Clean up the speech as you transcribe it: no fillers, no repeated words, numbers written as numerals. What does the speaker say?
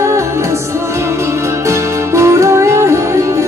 않아서 울어야.